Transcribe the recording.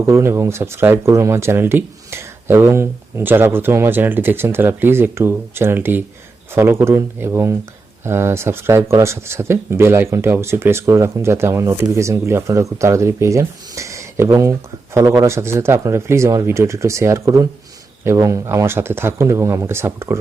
করুন এবং সাবস্ক্রাইব করুন আমার চ্যানেলটি। এবং যারা প্রথম আমার চ্যানেলটি দেখছেন, তারা প্লিজ একটু চ্যানেলটি ফলো করুন এবং সাবস্ক্রাইব করার সাথে সাথে বেল আইকনটি অবশ্যই প্রেস করে রাখুন, যাতে আমার নোটিফিকেশানগুলি আপনারা খুব তাড়াতাড়ি পেয়ে যান। এবং ফলো করার সাথে সাথে আপনারা প্লিজ আমার ভিডিওটি একটু শেয়ার করুন এবং আমার সাথে থাকুন এবং আমাকে সাপোর্ট করুন।